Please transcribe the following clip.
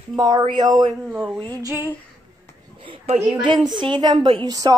Mario and Luigi, but you didn't see them, but you saw.